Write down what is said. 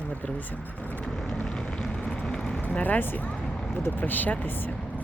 Друзями. Наразі буду прощатися.